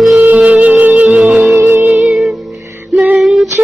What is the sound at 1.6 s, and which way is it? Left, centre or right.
Music, right.